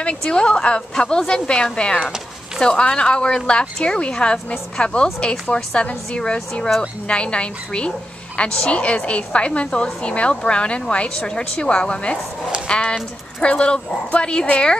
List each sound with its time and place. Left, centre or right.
0.0 s a woman's voice: centre